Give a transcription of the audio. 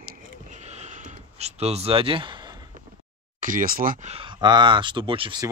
Что сзади? Кресло. А что больше всего?